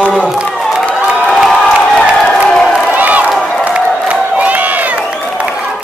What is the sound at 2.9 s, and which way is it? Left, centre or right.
Crowd, right.